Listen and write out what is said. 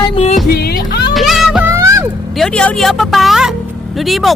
มือผี เดี๋ยวเดี๋ยวเดี๋ยวป๊าป๊าหนูดีบอก